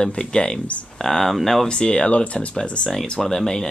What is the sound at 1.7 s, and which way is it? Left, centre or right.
Speech, left.